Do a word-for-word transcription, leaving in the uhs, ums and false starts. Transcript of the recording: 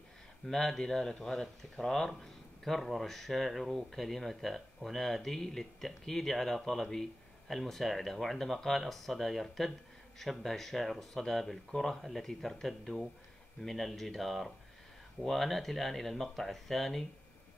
ما دلالة هذا التكرار؟ كرر الشاعر كلمة أنادي للتأكيد على طلب المساعدة، وعندما قال الصدى يرتد شبه الشاعر الصدى بالكرة التي ترتد من الجدار. ونأتي الآن إلى المقطع الثاني.